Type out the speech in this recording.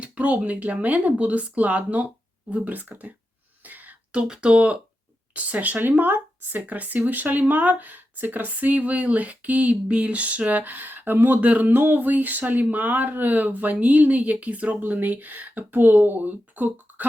Пробник для мене буде складно вибризкати. Тобто це Шалімар, це красивий Шалімар, це красивий, легкий, більш модерновий Шалімар, ванільний, який зроблений по